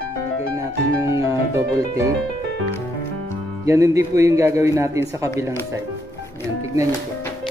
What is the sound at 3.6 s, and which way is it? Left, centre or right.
Speech, centre.